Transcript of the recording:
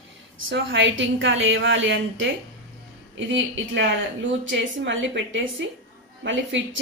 So height ఇంకా లేవాలి అంటే ఇది ఇట్లా లూజ్ చేసి మళ్ళీ పెట్టేసి మళ్ళీ ఫిట్.